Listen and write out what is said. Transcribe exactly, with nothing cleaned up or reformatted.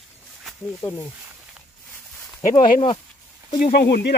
นี่ต้นหนึ่ง เห็นบ่เห็นบ่ ก็อยู่ฝั่งหุ่นที่